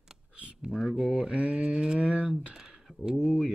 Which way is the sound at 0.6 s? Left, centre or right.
Centre.